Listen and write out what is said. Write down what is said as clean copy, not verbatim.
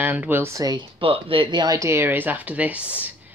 And we'll see. But the idea is after this,